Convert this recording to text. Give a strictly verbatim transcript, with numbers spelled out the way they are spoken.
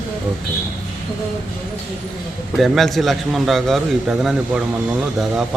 Okay. ఇప్పుడు MLC Lakshmanarao గారు ఈ పెదనందిపాడు మండలంలో దాదాపు.